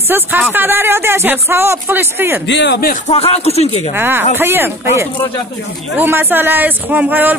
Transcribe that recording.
Siz Qashqadaryoda yashab, savob qilish qiyin. Men xalq uchun kelganman. Ha, qiyin, qiyin. Murojaati uchun kelganman. Bu masalangiz xom xayol.